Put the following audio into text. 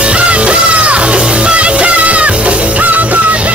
(no speech)